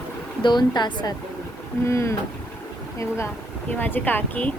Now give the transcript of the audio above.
2 तासात. हे बघा, ही माझी काकी.